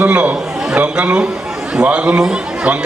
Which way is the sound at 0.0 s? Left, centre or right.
Right.